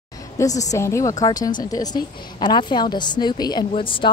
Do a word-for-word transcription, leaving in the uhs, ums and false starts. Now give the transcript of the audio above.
This is Sandy with Cartoons and Disney, and I found a Snoopy and Woodstock.